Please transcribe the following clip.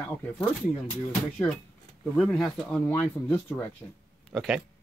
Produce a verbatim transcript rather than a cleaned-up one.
Okay, first thing you're gonna do is make sure the ribbon has to unwind from this direction. Okay.